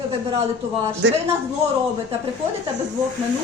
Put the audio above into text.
Вибирали товар, що ви на зло робите, приходите без 2 минут.